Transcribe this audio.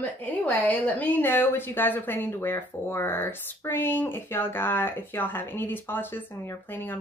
Anyway, let me know what you guys are planning to wear for spring. If y'all have any of these polishes and you're planning on